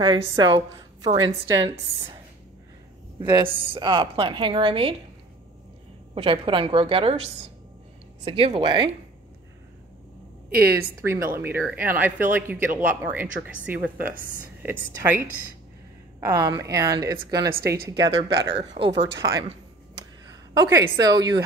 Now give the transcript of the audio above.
Okay, so for instance, this plant hanger I made, which I put on Grogetters, it's a giveaway, is 3 millimeter, and I feel like you get a lot more intricacy with this. It's tight, and it's gonna stay together better over time. Okay, so you